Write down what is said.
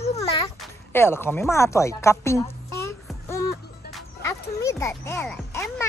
Mato. Ela come mato aí, capim. A comida dela é mato.